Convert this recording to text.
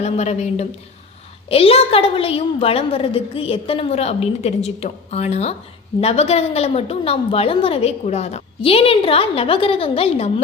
வலம் வர வேண்டும். எல்லா கடவுளையும் வலம் வர்றதுக்கு எத்தனை முறை அப்படின்னு தெரிஞ்சுக்கிட்டோம். ஆனால் நவகிரகங்களை மட்டும் நாம் வலம் வரவே கூடாதான். ஏனென்றால் நவகிரகங்கள் நம்மை